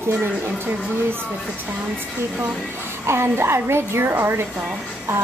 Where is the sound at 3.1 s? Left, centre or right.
Right.